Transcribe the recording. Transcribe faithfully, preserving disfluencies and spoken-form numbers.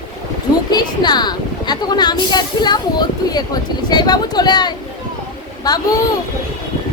ঝুঁকিস না, এতক্ষণ আমি গেছিলাম, ও তুই এ করছিলিস। সেই বাবু চলে আয় বাবু।